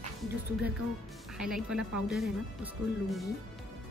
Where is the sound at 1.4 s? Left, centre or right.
Centre.